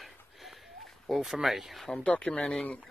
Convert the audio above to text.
Well, for me, I'm documenting